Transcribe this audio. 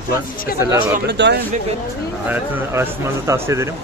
Eserler vardı. Hayatını araştırmanızı tavsiye ederim.